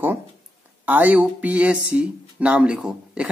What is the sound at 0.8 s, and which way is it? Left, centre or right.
Speech, right.